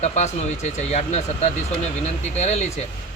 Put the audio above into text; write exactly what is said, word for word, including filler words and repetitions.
તપાસનો વિષય છે. યાર્ડના સત્તાધીશોને વિનંતી કરેલી છે.